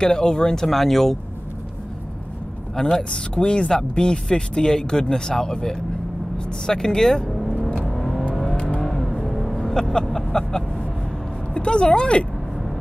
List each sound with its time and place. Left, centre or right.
0.0 s speech: centre
0.7 s speech: centre
2.7 s speech: centre
7.2 s vehicle: centre
10.0 s a sound: centre
11.5 s speech: left